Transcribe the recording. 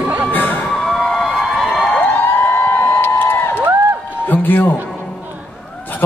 형기 형.